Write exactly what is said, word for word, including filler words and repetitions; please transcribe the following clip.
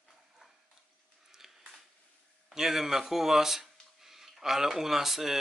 Nie wiem jak u was, ale u nas.